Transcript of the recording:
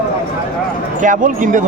কেবল কিনতে।